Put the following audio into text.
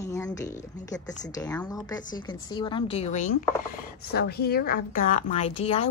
Candy. Let me get this down a little bit so you can see what I'm doing. So here I've got my DIY.